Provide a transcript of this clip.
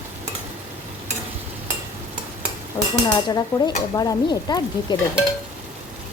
অল্প নাড়াচাড়া করে এবার আমি এটা ঢেকে দেব।